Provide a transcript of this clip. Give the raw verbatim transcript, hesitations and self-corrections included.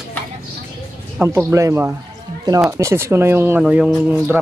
Ang problema, tina-message ko na yung ano, yung drop.